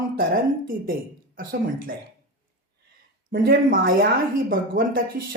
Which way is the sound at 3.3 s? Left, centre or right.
Right.